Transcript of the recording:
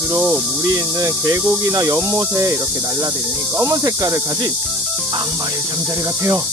주로 물이 있는 계곡이나 연못에 이렇게 날라다니는 검은 색깔을 가진 악마의 잠자리 같아요.